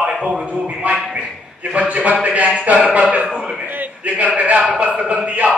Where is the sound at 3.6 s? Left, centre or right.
Right.